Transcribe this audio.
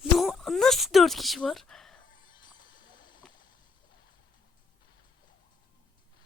No, nasıl 4 kişi var?